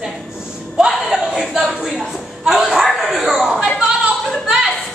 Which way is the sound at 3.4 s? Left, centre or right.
Centre.